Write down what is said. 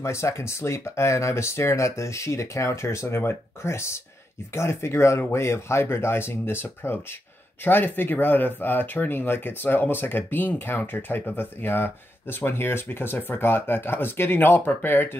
My second sleep, and I was staring at the sheet of counters, and I went, Chris, you've got to figure out a way of hybridizing this approach. Try to figure out of turning like it's almost like a bean counter type of a thing. Yeah, this one here is because I forgot that I was getting all prepared to